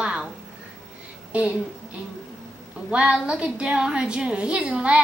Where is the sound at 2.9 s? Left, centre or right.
Centre.